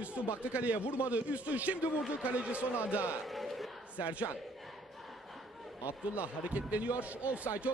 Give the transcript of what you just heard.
Üstün baktı kaleye, vurmadı. Üstün şimdi vurdu, kaleci son anda. Sercan. Abdullah hareketleniyor. Offside.